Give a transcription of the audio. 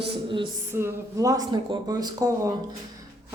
Власнику обов'язково.